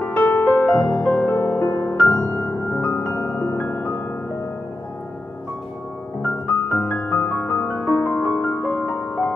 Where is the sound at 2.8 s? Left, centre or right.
Left.